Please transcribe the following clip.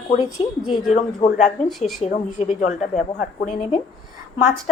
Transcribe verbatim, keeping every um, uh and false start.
করেছি। যে যেরম ঝোল রাখবেন সে সেরম হিসেবে জলটা ব্যবহার করে নেবেন। মাছটা।